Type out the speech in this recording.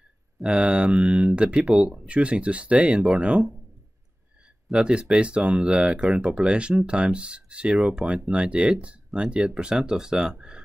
The people choosing to stay in Borneo, that is based on the current population times 0.98, 98% of the